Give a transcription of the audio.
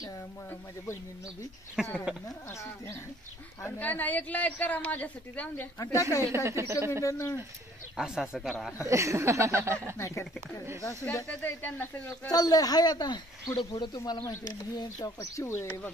माझ्या बहिणींना बी सगळ्यांना असं त्या. पण काय नाही, एक लाईक करा माझ्यासाठी, जाऊन द्या. आणि टाका एक काहीतरी कमेंट. असं असं करा. नाही करते करते, असू द्या. करतात त्यांना सगळं कळतं. चाललंय हाय आता पुढं पुढं तुम्हाला माहिती आहे. हे चिवळे बघा.